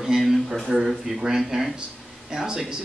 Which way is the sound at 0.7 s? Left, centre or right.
Centre.